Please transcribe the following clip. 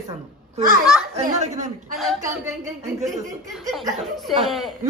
さんのこれ、あ、なんだっけなんだっけ。カンカンカンカンカンカンカン。せー。